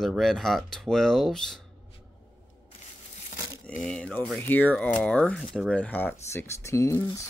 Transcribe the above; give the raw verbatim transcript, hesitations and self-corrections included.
The Red Hot twelves. And over here are the Red Hot sixteens.